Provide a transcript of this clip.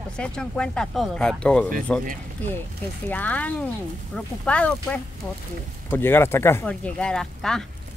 Los he hecho en cuenta a todos. A todos nosotros. Que se han preocupado pues por llegar hasta acá. Por llegar acá.